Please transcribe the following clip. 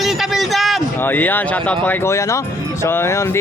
Lita Bildan! Oh, yan, shout out pa kay Kuya, no? So, yun.